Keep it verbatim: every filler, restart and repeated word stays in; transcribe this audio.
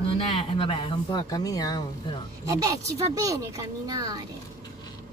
Non è, eh, vabbè, un po' camminiamo, però. E beh, ci fa bene camminare.